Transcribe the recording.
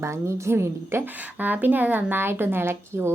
ഭംഗിക്ക് വേണ്ടിയിട്ട്. പിന്നെ അത് നന്നായിട്ടൊന്ന് ഇളക്കി.